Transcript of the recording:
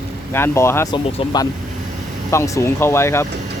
งานบ่อฮะสมบุกสมบัน ต้องสูงเข้าไว้ครับ